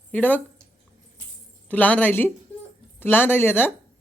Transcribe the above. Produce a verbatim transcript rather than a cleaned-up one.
इकडे बघ. तू लहान राहिली, तू लहान राहिली आता.